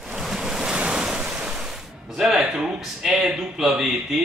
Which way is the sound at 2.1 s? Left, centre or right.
Centre.